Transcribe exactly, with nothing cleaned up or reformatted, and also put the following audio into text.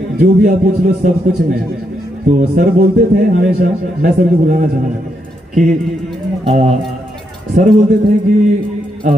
जो भी आप पूछ लो सब कुछ नया। तो सर बोलते थे हमेशा, मैं सर को बुलाना चाहूँगा कि आ, सर बोलते थे कि।